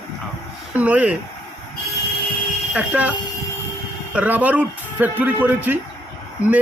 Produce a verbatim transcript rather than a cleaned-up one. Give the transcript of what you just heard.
নয়ে একটা রাবারউড ফ্যাক্টরি করেছি।